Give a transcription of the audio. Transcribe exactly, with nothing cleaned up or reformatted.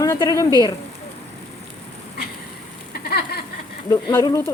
Ano natira yung beer? Lu- Maluluto.